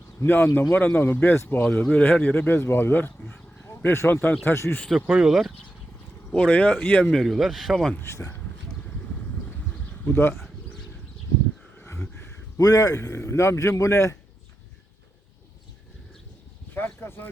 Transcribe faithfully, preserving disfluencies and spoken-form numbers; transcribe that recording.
Ne anlamı var anlamadım. Bez bağlıyor. Böyle her yere bez bağlıyorlar. beş on tane taşı üste koyuyorlar. Oraya yem veriyorlar. Şaman işte. Bu da bu ne? Namcım bu ne?